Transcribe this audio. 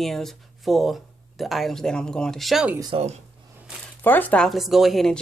For the items that I'm going to show you. So first off, let's go ahead and